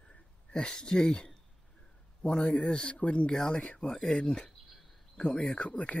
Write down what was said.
SG1, I think it is, squid and garlic. But Aidan got me a couple of